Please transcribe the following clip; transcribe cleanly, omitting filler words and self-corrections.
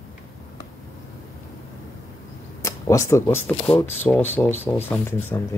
What's the quote? Soul, soul, soul, something, something.